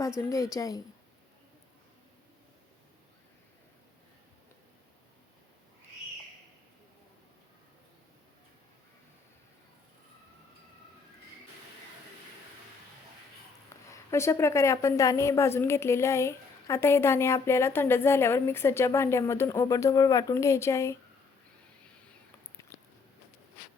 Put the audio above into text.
भाजून घ्यायचे आहे. अशा प्रकारे आपण दाणे भाजून घेतलेले आहे. आता हे दाणे आपल्याला थंड झाल्यावर मिक्सरच्या भांड्यामधून ओबडधोबड वाटून घ्यायचे आहे.